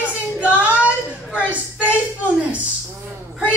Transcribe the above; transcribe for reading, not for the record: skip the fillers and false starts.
Praising God for His faithfulness. Praise.